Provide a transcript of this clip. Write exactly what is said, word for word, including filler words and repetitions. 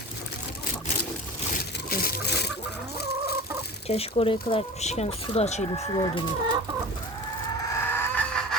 Keşke oraya kadar gitmişken su da açaydım, su doldurdum.